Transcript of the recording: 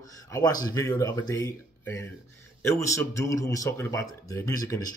I watched this video the other day, and it was some dude who was talking about the music industry.